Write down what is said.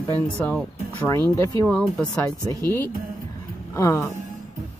Been so drained, if you will, besides the heat.